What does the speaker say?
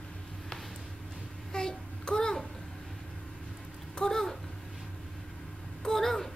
はい、コロンコロンコロン。